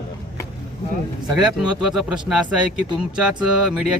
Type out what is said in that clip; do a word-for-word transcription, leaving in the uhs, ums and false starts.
सगळ्यात महत्त्वाचा प्रश्न असा आहे की तुमच्याच मीडिया.